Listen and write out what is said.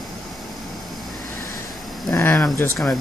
Then I'm just going to